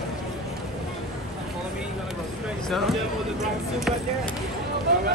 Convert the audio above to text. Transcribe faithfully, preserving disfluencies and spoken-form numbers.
Follow me, you're gonna go straight. So?